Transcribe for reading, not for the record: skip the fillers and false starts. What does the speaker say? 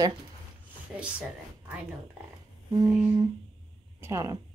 There's 7. I know that. Count them.